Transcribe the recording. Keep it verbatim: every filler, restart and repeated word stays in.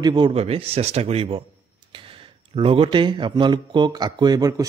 দিবৰ বাবে চেষ্টা কৰিব। লগতে আপোনালোকক আকৌ এবাৰ কৈছোঁ।